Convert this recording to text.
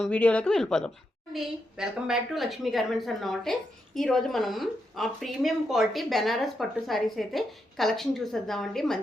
వీడియోలోకి వెళ్ళిపోదాం అండి. Welcome back to Lakshmi Garments and Novelties. ఈరోజు మనం ప్రీమియం క్వాలిటీ బెనారస్ పట్టు సారీస్ అయితే కలెక్షన్ చూసేద్దామండి.